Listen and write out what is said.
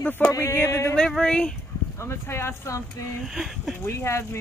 Before we give the delivery. I'm gonna tell y'all something. We have been.